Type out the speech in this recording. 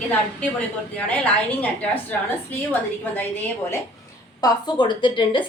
ഇത് അടിപൊളി കുർത്തിയാണ്. ലൈനിങ് അറ്റാച്ച്ഡ് ആണ്. സ്ലീവ് വന്നിരിക്കുന്നത് ഇതേപോലെ പഫ് കൊടുത്തിട്ടുണ്ട്.